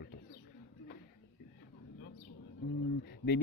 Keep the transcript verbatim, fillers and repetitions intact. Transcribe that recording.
Mm, nei